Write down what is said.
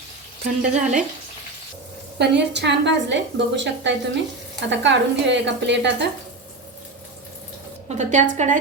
थंड झालंय. पनीर छान भाजलंय, बघू शकताय तुम्ही. आता काढून घेऊया एका प्लेट. आता त्याच कढाईत.